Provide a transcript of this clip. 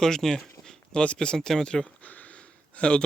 Кожні 25 см.